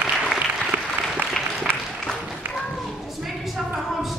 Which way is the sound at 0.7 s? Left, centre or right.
Right.